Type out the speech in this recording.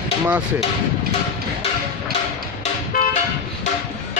মাসে।